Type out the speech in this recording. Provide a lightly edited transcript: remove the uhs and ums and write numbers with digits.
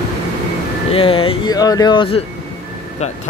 耶，12624，在。